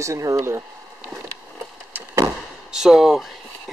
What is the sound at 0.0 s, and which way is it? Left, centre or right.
Speech, right.